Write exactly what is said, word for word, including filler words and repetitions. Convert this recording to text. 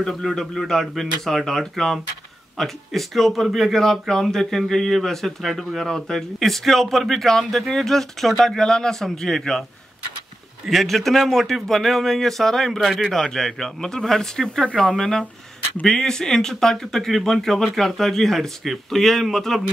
W W dot Bin Nisar dot com. इसके ऊपर भी अगर आप काम देखेंगे, ये वैसे थ्रेड वगैरह होता है, इसके ऊपर भी काम देखेंगे, जस्ट छोटा गला ना समझिएगा, ये जितने मोटिव बने हुए हैं ये सारा एम्ब्रॉयडर्ड आ जाएगा। मतलब हेड स्ट्रिप का काम है ना, बीस इंच तक तकरीबन कवर करता है जी हेड स्ट्रिप। तो ये मतलब।